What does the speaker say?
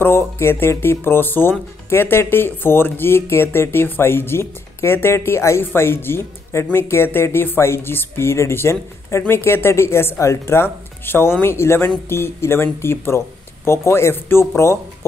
Pro, K30 Pro Zoom, K30 4G, K30 5G, K30i 5G, Redmi K30 5G Speed Edition, Redmi K30S Ultra, Xiaomi 11T, 11T Pro, Poco F2 Pro,